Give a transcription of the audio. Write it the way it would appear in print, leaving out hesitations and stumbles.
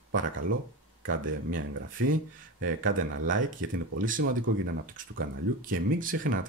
Παρακαλώ, κάντε μια εγγραφή, κάντε ένα like γιατί είναι πολύ σημαντικό για την ανάπτυξη του καναλιού και μην ξεχνάτε.